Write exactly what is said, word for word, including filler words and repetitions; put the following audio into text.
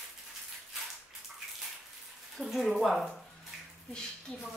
Giulio, uguale. Che schifo.